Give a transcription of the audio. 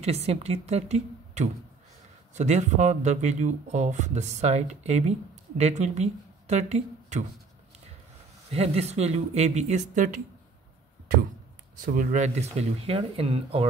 It is simply 32. So therefore the value of the side AB, that will be 32. Here this value AB is 32. So we'll write this value here in our